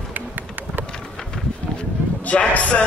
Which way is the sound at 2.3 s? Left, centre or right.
Left.